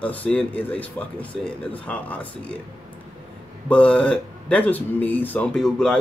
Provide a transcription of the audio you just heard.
A sin is a fucking sin. That is how I see it. But that's just me. Some people be like,